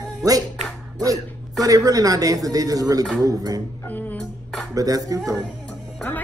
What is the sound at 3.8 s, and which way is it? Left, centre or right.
Music, left.